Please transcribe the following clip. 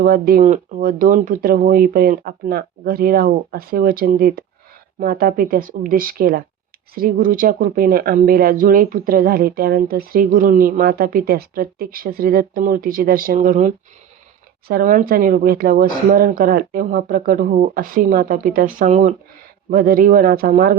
देऊन व दोन पुत्र होईपर्यंत आपणा घरी राहो असे वचन देत मातापित्यास उपदेश केला. श्रीगुरूच्या कृपेने आंबेला जुळे पुत्र झाले. त्यानंतर श्रीगुरूंनी मातापित्यास प्रत्यक्ष श्रीदत्तमूर्तीचे दर्शन घडवून सर्वांचा निरोप घेतला व स्मरण कराल तेव्हा प्रकट होऊ असे मातापित्यास सांगून बदरीवनाचा मार्ग.